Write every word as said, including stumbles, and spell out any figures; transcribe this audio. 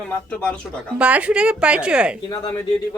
মাত্র বারোশো টাকা। বারোশো টাকা পার্টি ওয়্যার। কিনা দামে দিয়ে দিব।